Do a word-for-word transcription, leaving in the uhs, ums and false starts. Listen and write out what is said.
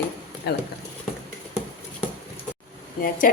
ഇളക്കാം. ഞാൻ.